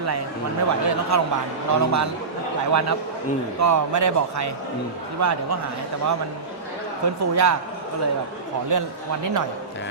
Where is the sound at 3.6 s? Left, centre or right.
Right.